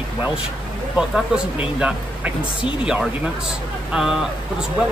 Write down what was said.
Welsh, but that doesn't mean that I can see the arguments, but as well.